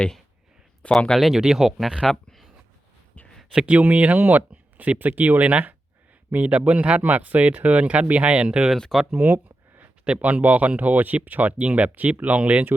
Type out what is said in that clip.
ฟอร์มการเล่นอยู่ที่ 6 นะครับ สกิลมีทั้งหมด 10 สกิลเลยนะ มี double touch Marseille turn cut behind and turn Scott move step on ball control chip shot ยิงแบบ chip long range.